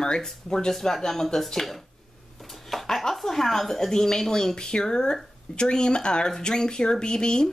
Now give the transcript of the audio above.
We're just about done with this too. I also have the Maybelline Pure Dream, or the Dreampure BB.